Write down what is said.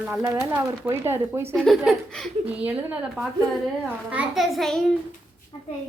நல்ல வேளை அவர் போயிட்டாரு, போய் சேர்ந்துட்டார். நீ எழுதுனதை பார்த்தாரு, அவ்வளோதான். அத்தை சைன் அத்தை.